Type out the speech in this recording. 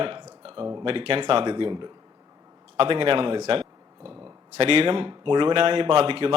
മരിക്കാൻ സാധ്യതയുണ്ട്. അതെങ്ങനെയാണെന്ന് വെച്ചാൽ, ശരീരം മുഴുവനായി ബാധിക്കുന്ന.